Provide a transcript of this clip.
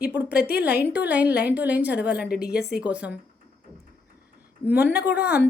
ఇప్పుడు ప్రతి line to line, line to line చదవాలండి DSC కోసం. మొన్న కూడా.